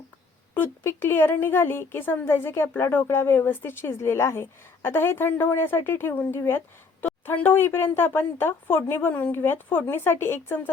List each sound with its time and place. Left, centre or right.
0.5 s a woman's voice: left
7.0 s a sound: left
7.4 s a woman's voice: left